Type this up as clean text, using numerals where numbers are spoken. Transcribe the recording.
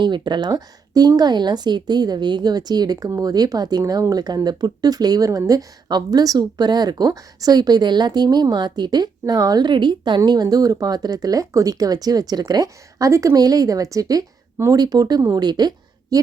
விட்டுறலாம். தேங்காயெல்லாம் சேர்த்து இதை வேக வச்சு எடுக்கும்போதே பார்த்திங்கன்னா உங்களுக்கு அந்த புட்டு ஃப்ளேவர் வந்து அவ்வளோ சூப்பராக இருக்கும். ஸோ இப்போ இது எல்லாத்தையுமே மாற்றிட்டு நான் ஆல்ரெடி தண்ணி வந்து ஒரு பாத்திரத்தில் கொதிக்க வச்சு வச்சுருக்கிறேன். அதுக்கு மேலே இதை வச்சுட்டு மூடி போட்டு மூடிட்டு.